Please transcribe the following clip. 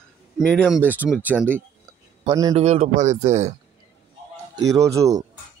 Medium best మిర్చి అండి. 12,000 రూపాయలు అయితే ఈరోజు.